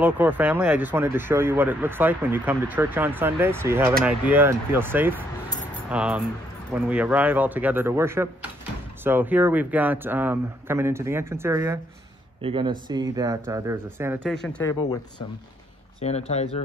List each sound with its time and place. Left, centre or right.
0.0 s speech: centre